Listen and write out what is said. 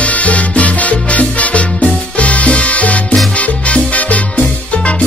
(no speech)